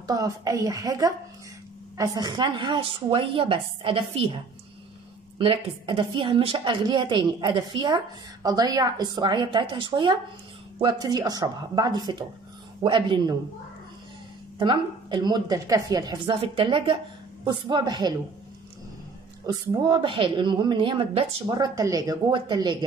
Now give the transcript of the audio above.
احطها في اي حاجة، اسخنها شوية بس، ادفيها، نركز ادفيها مش اغليها تاني، ادفيها أضيع السقعيه بتاعتها شوية وابتدي اشربها بعد الفطار وقبل النوم. تمام. المدة الكافيه لحفظها في التلاجة أسبوع بحاله، أسبوع بحاله. المهم ان هي ما تباتش بره التلاجة، جوه التلاجة.